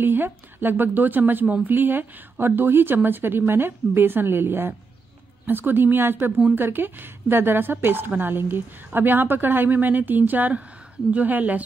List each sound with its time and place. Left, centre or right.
0.0 s speech: right